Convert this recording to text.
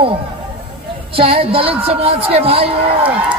चाहे दलित समाज के भाई हो।